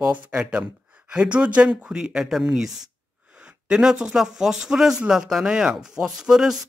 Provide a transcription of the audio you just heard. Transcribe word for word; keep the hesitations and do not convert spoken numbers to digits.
of atom. Hydrogen khuri atom nis. Tena chosla phosphorus laltana ya phosphorus.